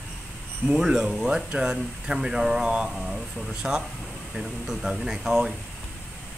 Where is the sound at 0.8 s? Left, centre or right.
Centre.